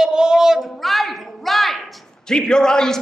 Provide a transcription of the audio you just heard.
Aboard! All right, all right. Keep your eyes